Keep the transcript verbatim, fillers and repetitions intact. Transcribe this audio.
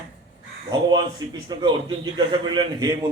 ভগবান শ্রীকৃষ্ণকে অর্জুন জিজ্ঞাসা করিলেন, হে।